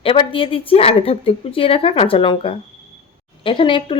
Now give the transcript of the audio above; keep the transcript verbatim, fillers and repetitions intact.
এবার দিয়ে দিচ্ছি আগে থাকতে কুচিয়ে রাখা কাঁচা লঙ্কা। এখানে একটু।